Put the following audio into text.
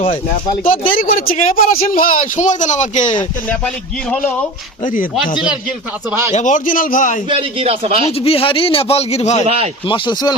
ভাই। তো দেরি করেছে, এবার আসেন ভাই, সময় দেন আমাকে। নেপালি গির হলো আরে অরিজিনাল গির আছে ভাই। অরিজিনাল ভাই, বিহারি গির আছে ভাই। কুচবিহারি নেপাল গির ভাই। জি ভাই। মাশাআল্লাহ।